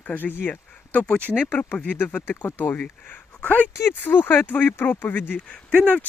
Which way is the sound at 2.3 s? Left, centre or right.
Left.